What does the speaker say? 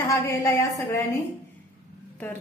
चहा घ्यायला या सगळ्यांनी. तर.